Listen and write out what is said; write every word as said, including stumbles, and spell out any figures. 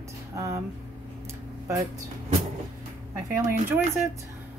Um, but my family enjoys it.